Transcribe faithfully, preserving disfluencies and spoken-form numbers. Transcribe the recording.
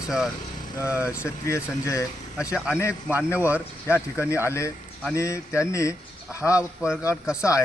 Sir, अ, क्षत्रिय संजय असे अनेक मान्यवर या ठिकाणी आले आणि त्यांनी हा प्रकार कसा आहे.